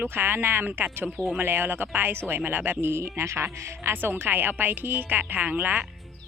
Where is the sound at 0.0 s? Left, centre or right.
Right.